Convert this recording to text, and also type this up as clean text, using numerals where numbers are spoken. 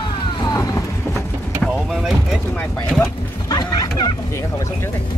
Ủa mấy Xuân Mai khỏe quá. Chị cái thùng này xuống trước đi.